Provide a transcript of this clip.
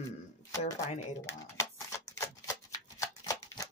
Clarifying the Eight of Wands.